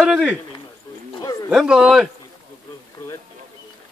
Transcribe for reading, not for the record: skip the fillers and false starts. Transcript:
Ready? Stand by.